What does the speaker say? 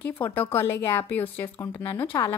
Photo collage app use చేసుకుంటున్నాను. చాలా.